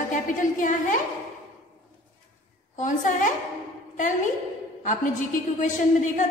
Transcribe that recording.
Capital क्या है? कौन सा है? Tell me. आपने जीके के क्वेश्चन में देखा।